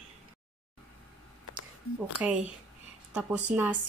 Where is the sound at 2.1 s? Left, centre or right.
Centre.